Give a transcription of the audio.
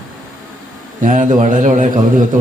ഞാനത് വളരെ വളരെ കൗതുകത്തോട്.